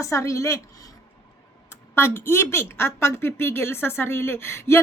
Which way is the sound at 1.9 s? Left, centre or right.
Left.